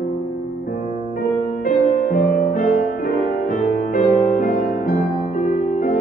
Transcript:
(no speech)